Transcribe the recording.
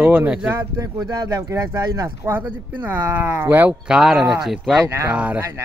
Netinho. Tem cuidado, né? Porque vai sair nas cordas de final. Tu é o cara, Netinho. Tu é o cara.